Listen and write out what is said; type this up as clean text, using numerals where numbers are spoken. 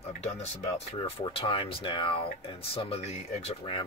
I've done this about 3 or 4 times now, and some of the exit ramps